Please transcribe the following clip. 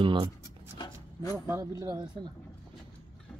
Lan. Moruk bana 1 lira versene.